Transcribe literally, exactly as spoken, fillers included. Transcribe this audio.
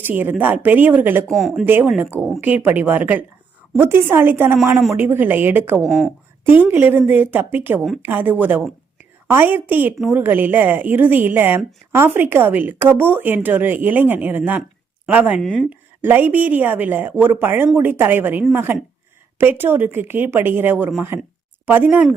இருந்தால் பெரியவர்களுக்கும் தேவனுக்கும் கீழ்ப்படிவார்கள். புத்திசாலித்தனமான முடிவுகளை எடுக்கவும் தீங்கிலிருந்து தப்பிக்கவும் அது உதவும். ஆயிரத்தி எட்நூறுகளில இறுதியில ஆப்பிரிக்காவில் கபு என்றொரு இளைஞன் இருந்தான். அவன் லைபீரியாவில ஒரு பழங்குடி தலைவரின் மகன். பெற்றோருக்கு கீழ்ப்படுகிற ஒரு மகன். பதினான்கு.